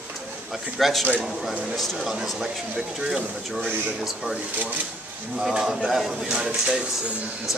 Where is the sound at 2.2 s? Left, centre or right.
Centre.